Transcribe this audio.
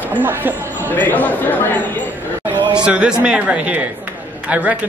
I'm not feeling. So this man right here, I reckon.